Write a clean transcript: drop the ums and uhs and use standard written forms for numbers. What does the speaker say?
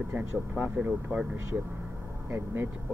Potential profitable partnership, admit.